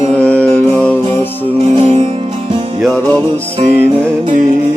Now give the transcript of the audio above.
Ağlasın yaralı sinemi.